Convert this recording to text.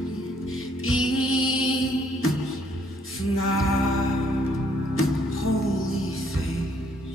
Beams from thy holy face.